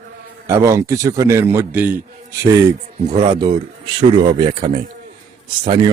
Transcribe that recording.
এবং কিছুক্ষণের মধ্যেই সেই ঘোড়া দৌড় শুরু হবে এখানে। স্থানীয়।